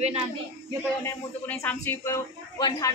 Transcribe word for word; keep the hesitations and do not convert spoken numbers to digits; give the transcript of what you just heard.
Nanti ya koyo nek mau tuku ning Samsui.